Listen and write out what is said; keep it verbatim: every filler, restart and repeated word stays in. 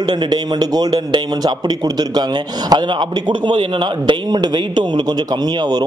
And diamond, gold and diamonds அப்படி கொடுத்துருக்காங்க. அதனால அப்படி கொடுக்கும்போது என்னன்னா டைமண்ட் வெயிட் உங்களுக்கு கொஞ்சம் கம்மியாக வரும்.